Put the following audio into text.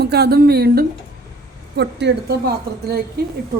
നമുക്കതും വീണ്ടും കൊട്ടിയെടുത്ത പാത്രത്തിലേക്ക് ഇട്ടു.